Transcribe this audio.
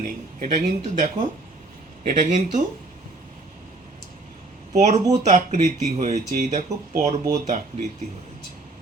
নেই। এটা কিন্তু দেখো, এটা কিন্তু পর্বত আকৃতি হয়েছে। এই দেখো পর্বত আকৃতি হয়েছে।